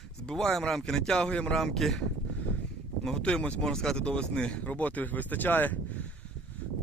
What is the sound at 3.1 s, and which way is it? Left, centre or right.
Speech, centre.